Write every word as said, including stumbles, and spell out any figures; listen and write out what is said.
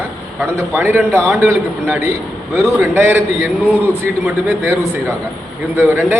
கடந்த பனிரெண்டு ஆண்டுகளுக்கு பின்னாடி வெறும் ரெண்டாயிரத்தி எண்ணூறு சீட்டு மட்டுமே தேர்வு செய்கிறாங்க. இந்த ரெண்டாயிரத்தி.